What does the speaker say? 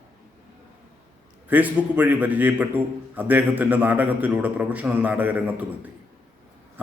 Facebook വഴി പരിചയപ്പെട്ടു. അദ്ദേഹത്തിന്റെ നാടകത്തിലൂടെ പ്രൊഫഷണൽ നാടകരംഗത്തുമെത്തി.